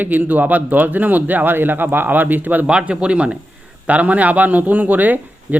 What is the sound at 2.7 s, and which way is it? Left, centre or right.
Speech, right.